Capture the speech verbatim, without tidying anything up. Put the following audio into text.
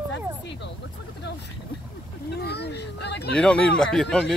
That's a seagull. Let's look at the dolphin. They're like, You don't need my, you don't need.